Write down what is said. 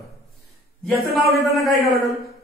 याचं नाव घेताना काय करावं लागेल?